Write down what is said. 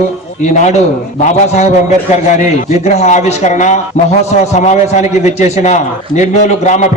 ఈనాడు బాబాసాహెబ్ అంబేద్కర్ గారి విగ్రహ ఆవిష్కరణ మహోత్సవ సమావేశానికి విచ్చేసిన నిర్నూలు గ్రామ.